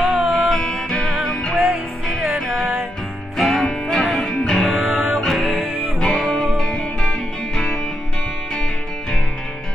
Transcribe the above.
And I'm wasted and I can't find my way home.